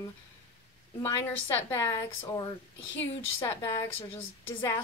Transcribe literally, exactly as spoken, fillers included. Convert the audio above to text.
Minor setbacks or huge setbacks or just disasters.